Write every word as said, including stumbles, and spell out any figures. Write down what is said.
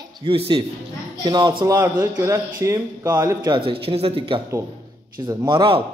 Yusif. Finalçılardır. Görək kim qalib gələcək. İkiniz də diqqətli olun. İkiniz də. Maral.